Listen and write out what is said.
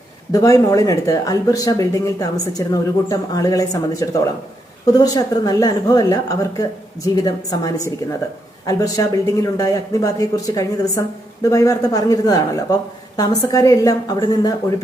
Dubai മോളിനടുത്ത് Al Barsha ബിൽഡിംഗിൽ താമസിച്ചിരുന്ന ഒരു കൂട്ടം ആളുകളെ സംബന്ധിച്ചിടത്തോളം പുതുവർഷം അത്ര നല്ല അനുഭവമല്ല അവർക്ക് ജീവിതം സമ്മാനിച്ചിരിക്കുന്നത്. അൽബർഷ ബിൽഡിംഗിലുണ്ടായ അഗ്നിബാധയെക്കുറിച്ച് കഴിഞ്ഞ ദിവസം ദുബായ് വാർത്ത പറഞ്ഞിരുന്നതാണല്ലോ. അപ്പോൾ താമസക്കാരെ എല്ലാം അവിടെ നിന്ന്